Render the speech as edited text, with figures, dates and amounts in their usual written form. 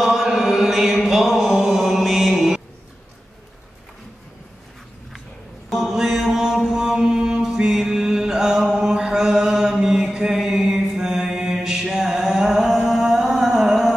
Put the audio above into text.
لقوم يصغركم في الأرحام كيف يشاء.